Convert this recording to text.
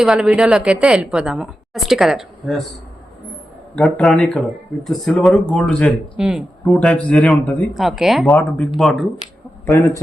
ఇవాళ వీడియోలోకి అయితే వెళ్ళిపోదాము. First colour. Yes, gut Rani colour with silver gold zari. Two types zari ఉంటది. Border big border పైన.